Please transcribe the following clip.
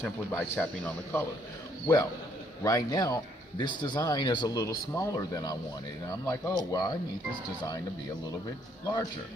Simply by tapping on the color. Well, right now, this design is a little smaller than I wanted. And I'm like, oh, well, I need this design to be a little bit larger.